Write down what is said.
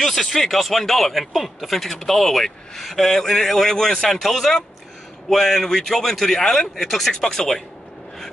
Use the street, it costs $1, and boom, the thing takes a dollar away. When we were in Sentosa, when we drove into the island, it took $6 away.